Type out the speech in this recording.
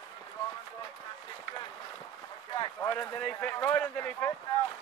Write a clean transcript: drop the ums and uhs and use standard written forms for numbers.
Right underneath it, right underneath it.